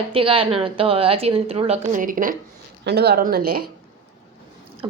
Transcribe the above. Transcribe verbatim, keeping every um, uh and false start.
പറ്റിയ കാരണമാണ് കേട്ടോ ആ ചീനച്ചട്ടിയുള്ളൊക്കെ ഇങ്ങനെ ഇരിക്കണേ, രണ്ട് വേറെ ഒന്നല്ലേ.